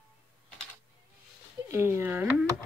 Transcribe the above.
And